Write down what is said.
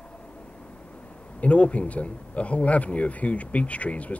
In Orpington, a whole avenue of huge beech trees was